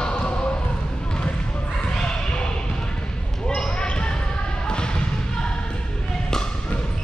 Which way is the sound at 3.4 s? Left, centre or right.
Left.